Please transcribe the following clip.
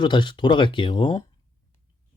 다시 돌아갈게요.